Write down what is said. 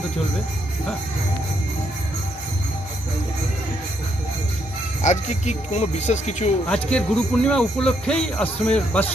চলবে। হ্যাঁ, আজকে কি কোনো বিশেষ কিছু? আজকের গুরু পূর্ণিমা উপলক্ষেই আশ্রমের বার্ষিক।